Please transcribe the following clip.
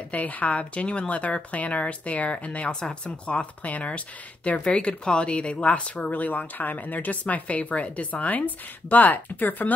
They have genuine leather planners there, and they also have some cloth planners. They're very good quality. They last for a really long time, and they're just my favorite designs. But if you're familiar